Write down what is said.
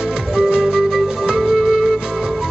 (no speech)